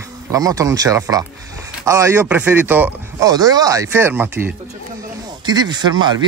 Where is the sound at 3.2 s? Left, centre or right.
Right.